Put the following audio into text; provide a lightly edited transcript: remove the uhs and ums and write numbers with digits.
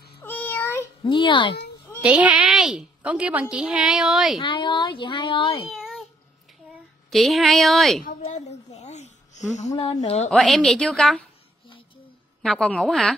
Nhi ơi. Chị hai, con kêu bằng chị hai ơi. Hai ơi, chị hai ơi. Chị hai ơi. Không lên được mẹ ơi. Không lên được. Ủa em dậy chưa con? Dạ chưa. Ngọc còn ngủ hả?